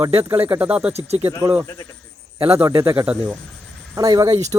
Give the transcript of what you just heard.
ದೊಡ್ಡ ಎತ್ಗಳೇ ಕಟ್ಟೋದಾ ಅಥವಾ ಚಿಕ್ಕ ಚಿಕ್ಕ ಎತ್ಗಳು? ಎಲ್ಲ ದೊಡ್ಡ ಎತ್ತೆ ಕಟ್ಟೋದು ನೀವು. ಅಣ್ಣ, ಇವಾಗ ಇಷ್ಟು.